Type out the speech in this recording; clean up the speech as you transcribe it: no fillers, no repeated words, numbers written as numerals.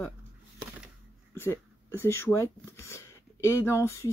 C'est chouette. Et dans celui